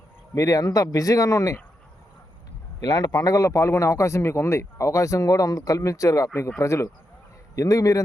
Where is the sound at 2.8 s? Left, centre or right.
Left.